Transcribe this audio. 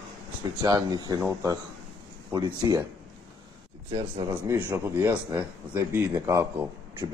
V specialnih enotah policije. Sicer sem razmišljal tudi jaz, ne, zdaj bi nekako, če bi.